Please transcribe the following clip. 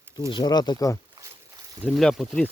Тут жара така, земля потріскана.